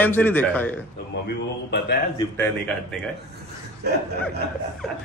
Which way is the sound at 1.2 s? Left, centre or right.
Left.